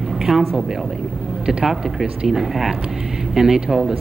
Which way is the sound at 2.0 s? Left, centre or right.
Centre.